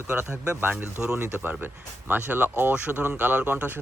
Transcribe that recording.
করা থাকবে, বান্ডিল ধরেও নিতে পারবেন। মাশাআল্লাহ, অসাধারণ কালার কন্ট্রাস্ট।